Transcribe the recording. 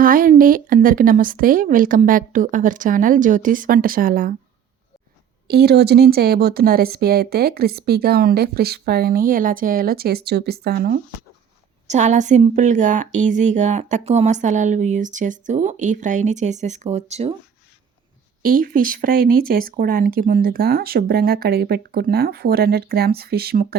Hi అండి, అందరికీ నమస్తే. Welcome back to our channel Jyothi's Vantasala. ఈరోజు నేను చేయబోతున్న రెసిపీ అయితే క్రిస్పీగా ఉండే ఫిష్ ఫ్రైని ఎలా చేయాలో చేసి చూపిస్తాను. చాలా సింపుల్గా, ఈజీగా, తక్కువ మసాలాలు యూజ్ చేస్తూ ఈ ఫ్రైని చేసేసుకోవచ్చు. ఈ ఫిష్ ఫ్రైని చేసుకోవడానికి ముందుగా శుభ్రంగా కడిగి పెట్టుకున్న 400 గ్రామ్స్ ఫిష్ ముక్కలు.